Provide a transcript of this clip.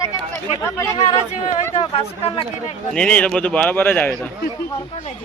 નહીં નહીં, એ તો બધું બરાબર જ આવે તો.